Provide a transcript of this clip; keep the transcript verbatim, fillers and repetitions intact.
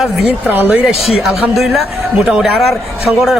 দিন ত্রাণ লই রাখছি আলহামদুলিল্লাহ। মোটামুটি আর আর সংগঠনের।